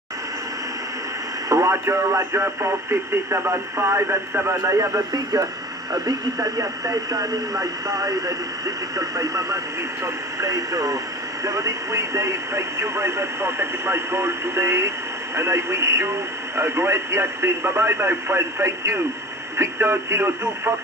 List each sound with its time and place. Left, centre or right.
1.5 s speech: right
5.1 s speech: right